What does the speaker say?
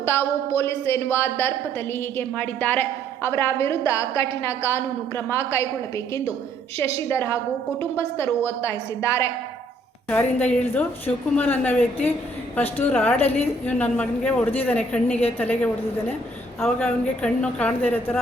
ತಾವು ಪೊಲೀಸ್ ಎನ್ನುವ ದರ್ಪದಲ್ಲಿ ಹೀಗೆ ಮಾಡಿದ್ದಾರೆ. ಅವರ ವಿರುದ್ಧ ಕಠಿಣ ಕಾನೂನು ಕ್ರಮ ಕೈಗೊಳ್ಳಬೇಕೆಂದು ಶಶಿಧರ್ ಹಾಗೂ ಕುಟುಂಬಸ್ಥರು ಒತ್ತಾಯಿಸಿದ್ದಾರೆ. ಕಾರಿಂದ ಇಳಿದು ಶಿವಕುಮಾರ್ ಅನ್ನೋ ವ್ಯಕ್ತಿ ಫಸ್ಟು ರಾಡಲ್ಲಿ ಇವನು ನನ್ನ ಮಗನಿಗೆ ಹೊಡೆದಿದ್ದಾನೆ, ಕಣ್ಣಿಗೆ ತಲೆಗೆ ಹೊಡೆದಿದ್ದಾನೆ. ಆವಾಗ ಅವನಿಗೆ ಕಣ್ಣು ಕಾಣದೇ ಇರೋ ಥರ.